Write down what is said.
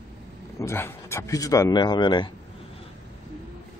잡히지도 않네, 화면에.